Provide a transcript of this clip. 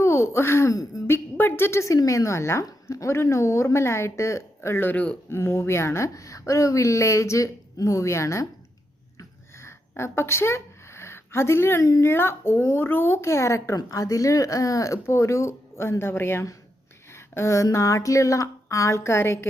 Big budget സിനിമയൊന്നുമല്ല, ഒരു നോർമലായിട്ട് ഉള്ളൊരു മൂവിയാണ്, ഒരു വില്ലേജ് മൂവിയാണ്. പക്ഷേ അതിലുള്ള ഓരോ ക്യാരക്ടറും അതിൽ ഇപ്പോൾ ഒരു എന്താ പറയുക, നാട്ടിലുള്ള ആൾക്കാരെയൊക്കെ.